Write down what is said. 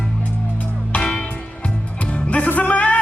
This is a man.